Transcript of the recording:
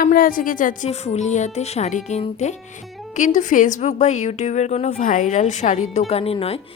আমরা আজকে যাচ্ছি ফুলিয়াতে শাড়ি কিনতে, কিন্তু ফেসবুক বা ইউটিউবের কোনো ভাইরাল শাড়ির দোকানে নয়।